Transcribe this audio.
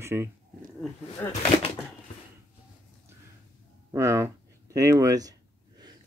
Well, today was.